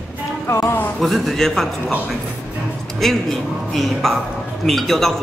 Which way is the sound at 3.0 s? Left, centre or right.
Centre.